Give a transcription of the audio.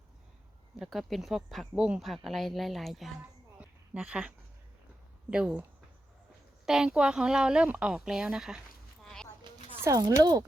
แล้วก็เป็นพวกผักบุ้งผักอะไรหลาย ๆ อย่างนะคะ ดู แตงกวาของเราเริ่มออกแล้วนะคะ สองลูก